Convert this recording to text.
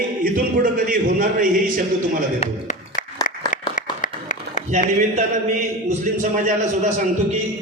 इथून पुढं कधी होणार नाही, हेही शब्द तुम्हाला देतो. ह्या निमित्तानं मी मुस्लिम समाजाला सुद्धा सांगतो की.